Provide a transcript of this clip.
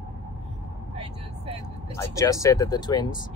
I just said that the twins.